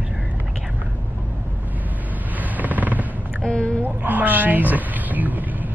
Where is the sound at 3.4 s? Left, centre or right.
Left.